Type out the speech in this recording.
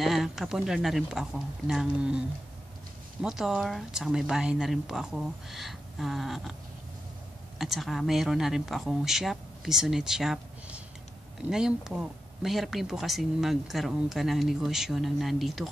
Nakapundar na rin po ako ng motor, at saka may bahay na rin po ako. At saka mayroon na rin po akong shop, Pisonet shop. Ngayon po, mahirap din po kasing magkaroon ka ng negosyo ng nandito.